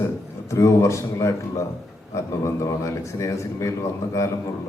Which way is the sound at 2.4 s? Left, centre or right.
Left.